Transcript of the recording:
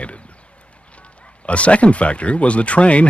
A second factor was the train.